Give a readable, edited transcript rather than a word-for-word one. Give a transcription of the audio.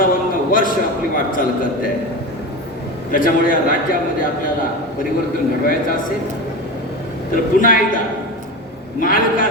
55 वर्ष आपली वाटचाल करते आहे. त्याच्यामुळे या राज्यामध्ये आपल्याला परिवर्तन घडवायचं असेल तर पुन्हा एकदा महाविकास.